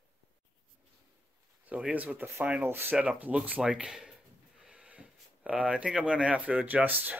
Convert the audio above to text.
So here's what the final setup looks like. I think I'm going to have to adjust